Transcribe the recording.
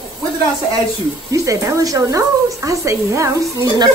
What did I ask you? You said that was your nose? I said, yeah, I'm sneezing up.